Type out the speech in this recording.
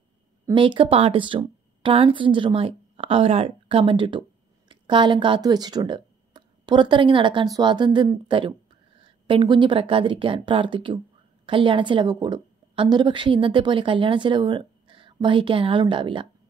Makeup ആർട്ടിസ്റ്റും ട്രാൻസ്ജെൻഡറുമായി ഒരാൾ കമന്റിട്ടു. കാലം കാത്തുവച്ചിട്ടുണ്ട്. പുറത്തിറങ്ങി നടക്കാൻ സ്വാതന്ത്ര്യം തരും. പെൺകുഞ്ഞ് പിറക്കാതിരിക്കാൻ പ്രാർത്ഥിക്കൂ. കല്യാണ ചെലവ് കൂടും. അന്നൊരു പക്ഷേ ഇന്നത്തെ പോലെ കല്യാണ ചെലവ് വഹിക്കാൻ ആളുണ്ടാവില്ല.